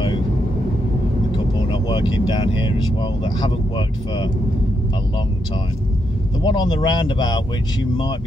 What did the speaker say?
A couple not working down here as well that haven't worked for a long time. The one on the roundabout, which you might be